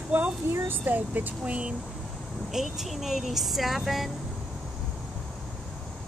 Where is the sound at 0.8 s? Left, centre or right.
Right.